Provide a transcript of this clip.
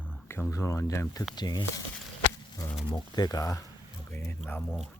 경순 원장님 특징이 목대가 여기 나무.